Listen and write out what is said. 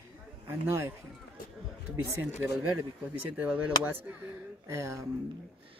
Annoyed him to Vicente de Valverde, because Vicente de Valverde was